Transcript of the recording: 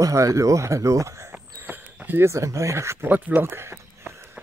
Hallo, hallo. Hier ist ein neuer Sportvlog.